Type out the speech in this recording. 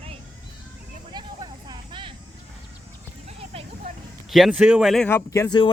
เดี๋ยวมื้อนี้เขาค่อยเอาสาดมา สิมาเฮ็ดไปคือเพิ่น เขียนชื่อไว้เลยครับ เขียนชื่อไว้